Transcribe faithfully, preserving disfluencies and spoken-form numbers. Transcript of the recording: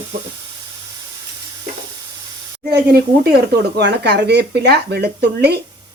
ഉപ്പ്. ഇതിലേക്ക് ഇനി കൂട്ടി ചേർത്ത് കൊടുക്കുവാണ് കറിവേപ്പില, വെളുത്തുള്ളി.